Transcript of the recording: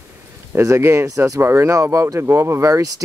is against us, but we're now about to go up a very steep